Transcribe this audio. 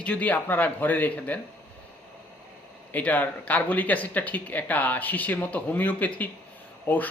যদি আপনারা ঘরে রেখে দেন, এটার কার্বলিক অ্যাসিডটা ঠিক একটা শিশির মতো হোমিওপ্যাথিক ঔষধ।